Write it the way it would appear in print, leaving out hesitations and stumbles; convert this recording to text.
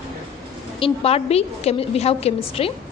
In part B, we have chemistry.